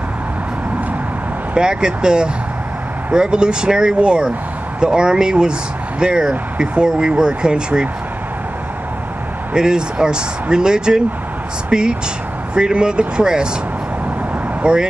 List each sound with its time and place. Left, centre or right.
1.5 s speech: centre
9.5 s speech: centre
14.6 s speech: centre